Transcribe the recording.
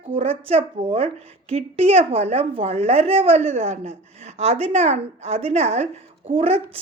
കുറച്ചപ്പോൾ കിട്ടിയ ഫലം വളരെ വലുതാണ്. അതിനാൽ കുറച്ച്.